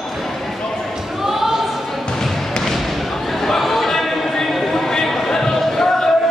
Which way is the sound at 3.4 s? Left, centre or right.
Centre.